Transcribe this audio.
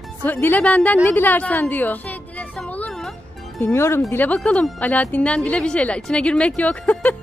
Dile benden ne dilersen diyor. Bir şey dilesem olur mu? Bilmiyorum, dile bakalım. Alaaddin'den dile bir şeyler. İçine girmek yok.